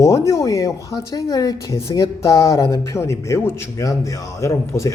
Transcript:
원효의 화쟁을 계승했다라는 표현이 매우 중요한데요. 여러분 보세요.